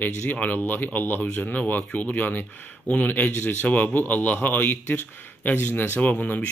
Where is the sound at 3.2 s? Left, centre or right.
Left.